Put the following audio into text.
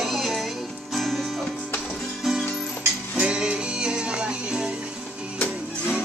Hey, hey, hey.